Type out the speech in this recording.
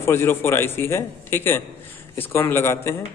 404 IC है, ठीक है। इसको हम लगाते हैं।